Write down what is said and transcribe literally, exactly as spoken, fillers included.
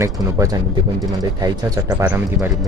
Connect हुनुपर्छ भने त्यो पनि तिमीहरूलाई थाहै छ। चट्टपारामा तिमीहरू।